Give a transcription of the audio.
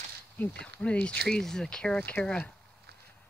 I think one of these trees is a Cara Cara.